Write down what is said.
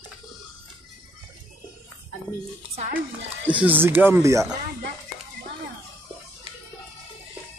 A military. This is the Gambia.